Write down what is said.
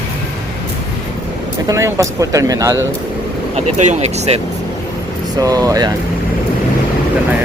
Ito na yung passport terminal at ito yung exit. So, ayan. Ito na.